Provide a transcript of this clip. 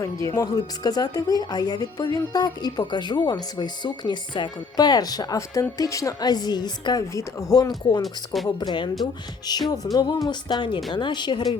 Могли б сказати ви, а я відповім так і покажу вам свої сукні з секонд. Перша автентично азійська від гонконгського бренду, що в новому стані на наші гривні.